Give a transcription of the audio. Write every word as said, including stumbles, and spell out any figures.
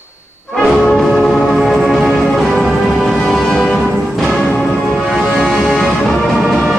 (no speech)